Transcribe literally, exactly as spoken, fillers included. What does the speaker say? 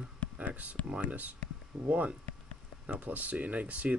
X minus one. Now plus c. And now you can see